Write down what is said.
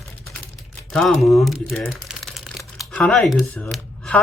다음은 이제 한화이글스.